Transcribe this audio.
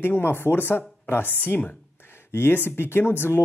Tem uma força para cima. E esse pequeno deslocamento